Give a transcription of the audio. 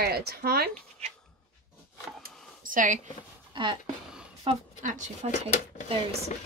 At a time. So if I take those